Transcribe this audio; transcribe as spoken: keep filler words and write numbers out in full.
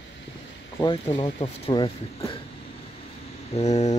Quite a lot of traffic. Uh,